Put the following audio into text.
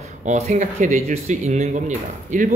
생각해 내줄 수 있는 겁니다. 1번.